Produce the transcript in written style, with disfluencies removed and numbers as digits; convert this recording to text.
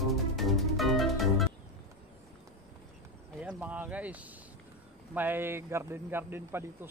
Ayan mga guys, may garden-garden pa dito.